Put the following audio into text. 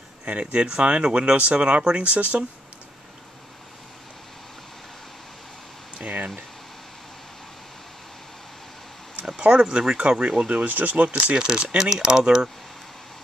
And it did find a Windows 7 operating system. And a part of the recovery it will do is just look to see if there's any other